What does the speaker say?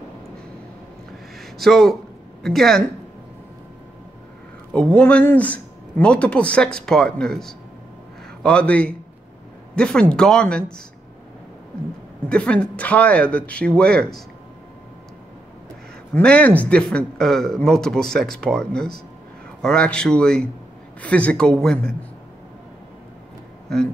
So, again, a woman's multiple sex partners are the different garments, different attire that she wears. A man's different multiple sex partners are actually physical women. And